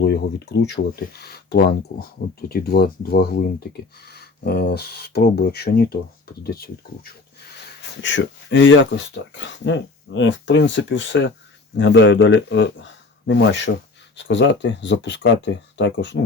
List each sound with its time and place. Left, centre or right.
0.0 s speech: left
7.8 s speech: left